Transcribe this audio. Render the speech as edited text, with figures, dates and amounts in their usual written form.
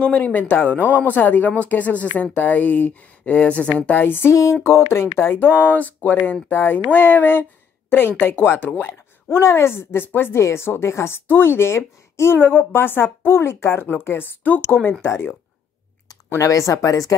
Número inventado, ¿no? Vamos a, digamos que es el 65, 32, 49, 34. Bueno, una vez después de eso, dejas tu ID y luego vas a publicar lo que es tu comentario. Una vez aparezca